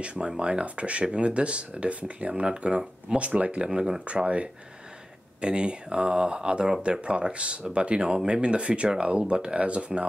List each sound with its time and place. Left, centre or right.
0.0 s speech: right